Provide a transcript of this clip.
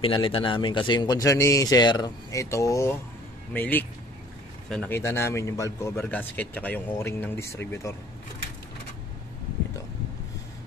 Pinalitan namin kasi yung concern ni sir, ito may leak. So nakita namin yung valve cover gasket tsaka yung o-ring ng distributor. Ito.